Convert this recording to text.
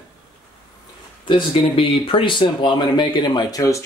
This is going to be pretty simple. I'm going to make it in my toaster.